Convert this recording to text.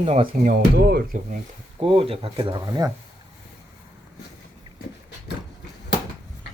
같은 경우도 이렇게 문을 닫고 이제 밖에 나가면.